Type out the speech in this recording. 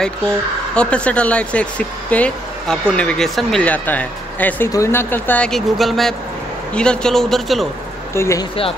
को, और फिर सैटेलाइट से एक शिप पे आपको नेविगेशन मिल जाता है। ऐसे ही थोड़ी ना करता है कि गूगल मैप इधर चलो उधर चलो, तो यहीं से आप।